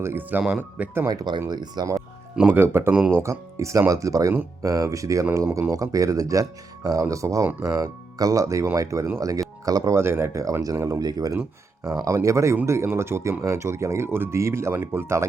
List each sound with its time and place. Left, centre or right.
0.0 s speech: right
0.4 s speech: centre
1.0 s speech: right
2.5 s speech: right
2.9 s speech: centre
3.2 s speech: right
10.0 s speech: right
10.4 s speech: right
11.0 s speech: right
12.0 s speech: right